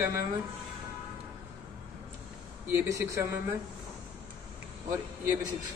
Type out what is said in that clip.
mm है, ये भी 6 mm है और ये भी 6।